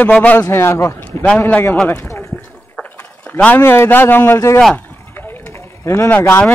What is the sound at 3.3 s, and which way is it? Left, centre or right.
Speech, left.